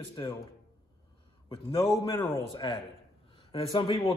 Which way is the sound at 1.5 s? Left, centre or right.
Centre.